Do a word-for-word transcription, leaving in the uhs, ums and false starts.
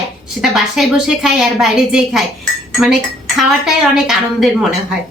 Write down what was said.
সেটা বাসায় বসে খাই আর বাইরে যেয়ে খাই, মানে খাওয়াটাই অনেক আনন্দের মনে হয়।